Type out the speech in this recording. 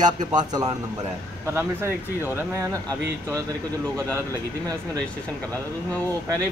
आपके पास चालान नंबर है। पर रामवीर सर एक चीज़ और है, मैं ना अभी 14 तारीख को जो लोक अदालत लगी थी, मैं उसमें रजिस्ट्रेशन कर रहा था, तो उसमें वो पहले ही।